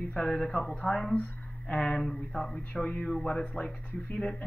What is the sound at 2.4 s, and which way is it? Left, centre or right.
Speech, centre.